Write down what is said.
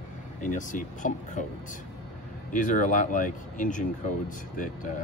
And you'll see pump codes. These are a lot like engine codes that